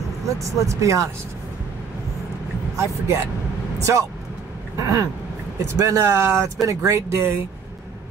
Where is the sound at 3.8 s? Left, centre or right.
Right.